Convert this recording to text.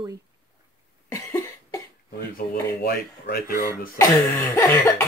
Leaves a little white right there on the side.